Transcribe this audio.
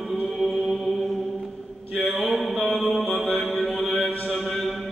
Του, και όν τα ονόματα εμνημονεύσαμεν.